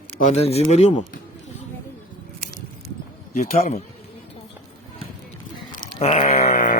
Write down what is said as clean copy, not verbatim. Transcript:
Annen izin veriyor mu? Yeter mi? Yeter.